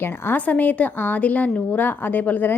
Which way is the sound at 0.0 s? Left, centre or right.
Left.